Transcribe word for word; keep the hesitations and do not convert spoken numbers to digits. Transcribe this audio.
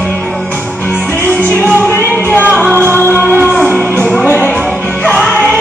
Since you've been gone away, I